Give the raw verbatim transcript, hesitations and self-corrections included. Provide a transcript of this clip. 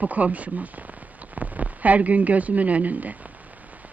Komşumuz. Her gün gözümün önünde.